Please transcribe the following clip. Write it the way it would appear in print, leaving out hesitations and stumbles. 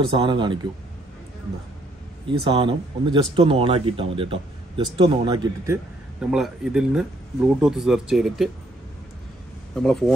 ഒരു സാധനം കാണിക്കൂ. എന്താ ഈ സാധനം ഒന്ന് ജസ്റ്റ് ഒന്ന് ഓണാക്കിയിട്ടാൽ മതി കേട്ടോ. ജസ്റ്റ് ഒന്ന് ഓണാക്കിയിട്ടിട്ട് നമ്മളെ ഇതിൽ നിന്ന് ബ്ലൂടൂത്ത് സെർച്ച് ചെയ്തിട്ട് നമ്മളെ ഫോൺ.